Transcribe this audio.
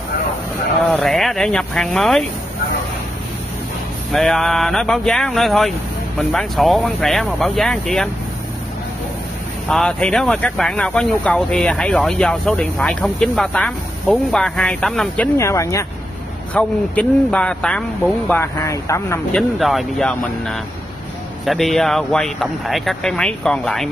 Rẻ để nhập hàng mới. Thì nói báo giá nói thôi, mình bán sổ bán rẻ mà báo giá anh chị anh. Thì nếu mà các bạn nào có nhu cầu thì hãy gọi vào số điện thoại 0938 432 859 nha các bạn nha. 0938 432 859. Rồi bây giờ mình sẽ đi quay tổng thể các cái máy còn lại.